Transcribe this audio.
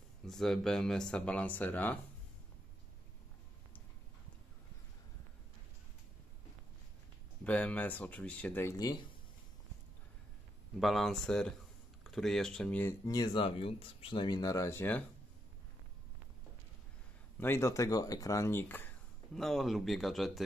Z BMS-a Balancera. BMS oczywiście Daily. Balancer, który jeszcze mnie nie zawiódł, przynajmniej na razie. No i do tego ekranik. No, lubię gadżety.